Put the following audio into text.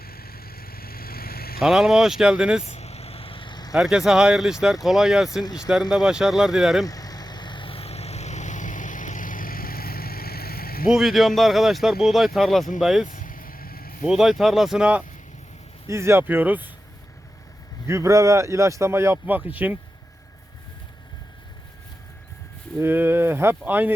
Kanalıma hoş geldiniz. Herkese hayırlı işler, kolay gelsin. İşlerinde başarılar dilerim. Bu videomda arkadaşlar buğday tarlasındayız. Buğday tarlasına iz yapıyoruz. Gübre ve ilaçlama yapmak için hep aynı.